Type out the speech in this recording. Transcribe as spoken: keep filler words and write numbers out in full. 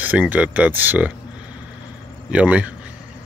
Think that that's uh, yummy.